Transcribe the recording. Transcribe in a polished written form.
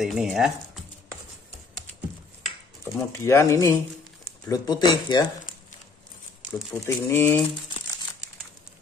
Ini ya. Kemudian ini belut putih ya. Belut putih ini.